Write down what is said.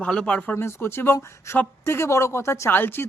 ভালো পারফরমেন্স করছে। এবং সব থেকে বড় কথা, চালচিত্র।